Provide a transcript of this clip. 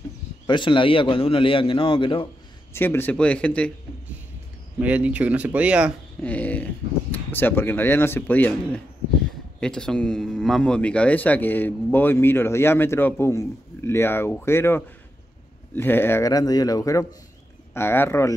Por eso en la vida cuando uno le digan que no, que no, siempre se puede, gente. Me habían dicho que no se podía. O sea, porque en realidad no se podía, ¿me entendés? Estos son mambos en mi cabeza que voy, miro los diámetros, pum, le agujero, le agrando, digo, el agujero, agarro,